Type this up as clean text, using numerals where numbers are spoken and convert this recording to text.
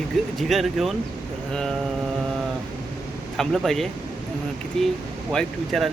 जिगर घेऊन थांबलं पाहिजे. किती वाईट विचार आले.